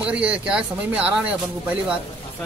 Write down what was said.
मगर ये क्या है समझ में आ रहा नहीं अपन को पहली बात।